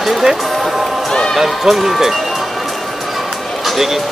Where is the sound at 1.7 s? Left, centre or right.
Centre.